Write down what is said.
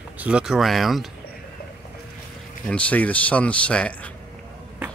To look around and see the sunset.